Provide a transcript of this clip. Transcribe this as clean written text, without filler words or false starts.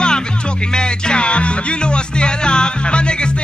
And talk mad jive. You know I stay alive. My niggas stay.